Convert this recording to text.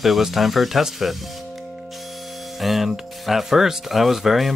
It was time for a test fit. And at first, I was very